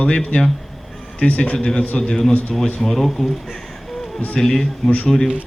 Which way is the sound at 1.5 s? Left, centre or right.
Left.